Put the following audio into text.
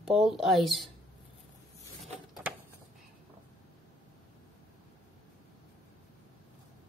Paul Eyes.